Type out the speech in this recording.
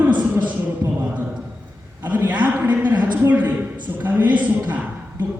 ಸುಖ ಸ್ವರೂಪವಾದದ್ದು. ಅದನ್ನು ಯಾವ ಕಡೆಯಿಂದ ಹಚ್ಕೊಳ್ರಿ, ಸುಖವೇ ಸುಖ, ದುಃಖ.